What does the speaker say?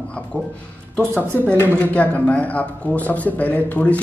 आपको। तो सबसे पहले मुझे क्या करना है, आपको सबसे पहले थोड़ी सी